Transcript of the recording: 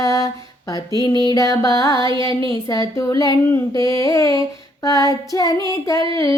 పతినిడబాయని సతులంటే పచ్చని తల్లి.